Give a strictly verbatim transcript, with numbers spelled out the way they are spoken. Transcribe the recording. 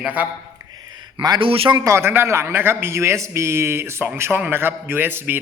นะครับ มาดูช่องต่อทางด้านหลังนะครับ มี USB สอง ช่องนะครับ USB.